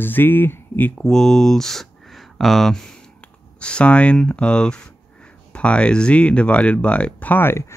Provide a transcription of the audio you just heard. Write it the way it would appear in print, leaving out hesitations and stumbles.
Z equals sine of pi z divided by pi.